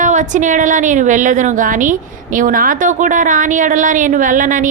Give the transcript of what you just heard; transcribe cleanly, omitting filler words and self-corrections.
వచ్చిన ఎడల నేను వెళ్ళెదను గాని నీవు నాతో కూడా రాని ఎడల నేను వెళ్ళనని.